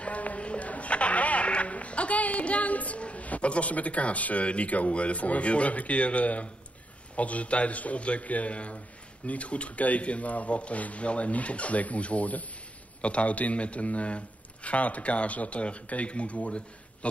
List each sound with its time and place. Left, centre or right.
0.0 s a man's voice: left